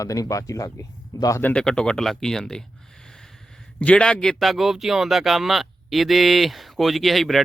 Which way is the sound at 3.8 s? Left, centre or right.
Centre.